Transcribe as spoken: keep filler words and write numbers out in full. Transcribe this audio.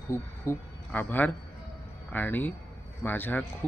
खूप खूप आभार आणि माझ्या खूप.